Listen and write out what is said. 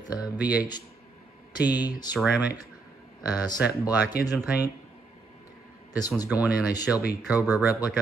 The VHT ceramic satin black engine paint. This one's going in a Shelby Cobra replica.